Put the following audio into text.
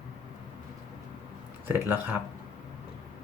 เสร็จแล้วครับ